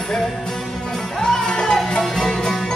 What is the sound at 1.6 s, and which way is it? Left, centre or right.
Music, centre.